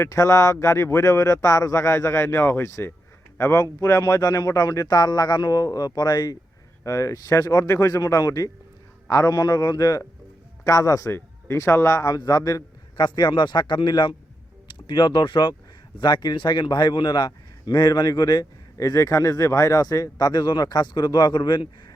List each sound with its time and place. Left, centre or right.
0.0 s speech: left
2.6 s speech: left
3.6 s speech: left
6.8 s a man's voice: left
9.3 s speech: left
10.6 s speech: left
11.1 s speech: left
13.0 s a man's voice: left
18.8 s speech: left